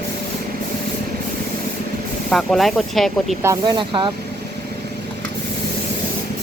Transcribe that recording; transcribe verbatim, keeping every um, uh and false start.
ฝากกดไลค์ กดแชร์ กดติดตามด้วยนะครับ